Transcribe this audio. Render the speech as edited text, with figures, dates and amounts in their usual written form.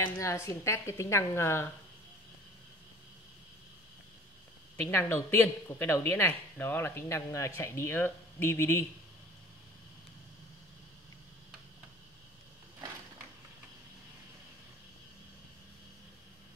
Em xin test cái tính năng đầu tiên của cái đầu đĩa này, đó là tính năng chạy đĩa DVD.